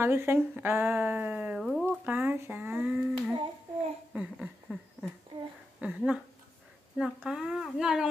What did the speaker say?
Lub xeeb, ub, qab sav. Noj, noj qab, noj zoo.